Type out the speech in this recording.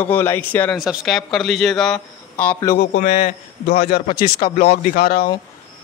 को like share and subscribe कर लीजिएगा। आप लोगों को मैं 2025 का ब्लॉग दिखा रहा हूँ।